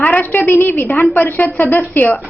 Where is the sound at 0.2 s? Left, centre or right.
Left.